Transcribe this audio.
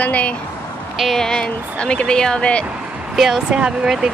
Sunday, and I'll make a video of it. Be able to say happy birthday.